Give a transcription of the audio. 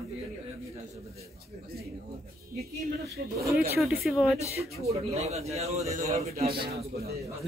ये छोटी सी वॉच।